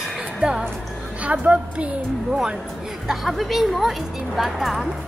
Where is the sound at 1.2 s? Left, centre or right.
Right.